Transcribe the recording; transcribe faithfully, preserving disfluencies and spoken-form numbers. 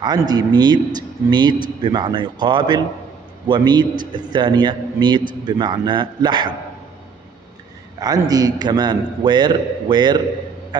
عندي meet، meet بمعنى يقابل، و meat الثانية meat بمعنى لحم. عندي كمان wear، wear.